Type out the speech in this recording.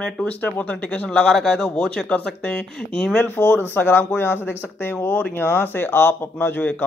To step authentication लगा रखा है तो वो चेक कर सकते हैं। ईमेल फॉर इंस्टाग्राम को यहाँ से देख सकते हैं और यहाँ से आप अपना जो अकाउंट।